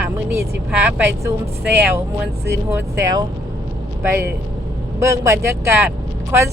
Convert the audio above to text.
มื้อนี้สิพาไปซุ่มแซวม่วนซื่นโฮแซว ไป เบิ่งบรรยากาศคอน